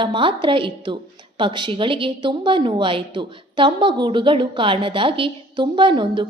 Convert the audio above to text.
ಮಾತ್ರ ಇತ್ತು. ಪಕ್ಷಿಗಳಿಗೆ ತುಂಬ ನೋವಾಯಿತು. ತಮ್ಮ ಗೂಡುಗಳು ಕಾಣದಾಗಿ ತುಂಬ ನೊಂದು.